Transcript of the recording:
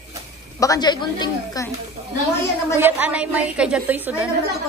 Baka dyan gunting kay. Puyat anay may kay Jatoy Sudan.